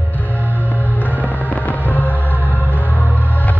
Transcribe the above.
(no speech)